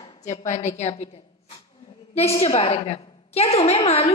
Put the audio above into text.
ജപ്പാന്റെ capital. Next paragraph. ക്യാ തുമേ മാലൂം?